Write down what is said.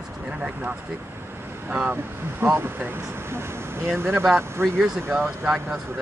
And an agnostic, all the things. And then about 3 years ago, I was diagnosed with